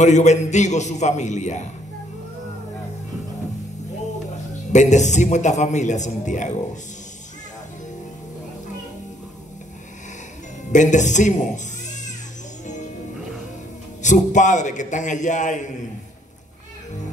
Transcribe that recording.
Yo bendigo su familia. Bendecimos esta familia, Santiago. Bendecimos sus padres que están allá en